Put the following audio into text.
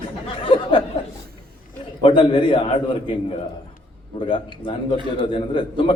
ಒಟ್ನಲ್ಲಿ very hard working ಹುಡುಗ. ನನ್ಗೆ ಗೊತ್ತಿರೋದೇನೆಂದರೆ ತುಂಬ.